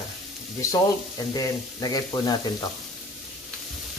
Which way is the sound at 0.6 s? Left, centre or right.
Centre.